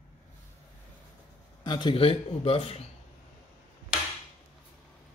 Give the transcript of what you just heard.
Intégré au baffle.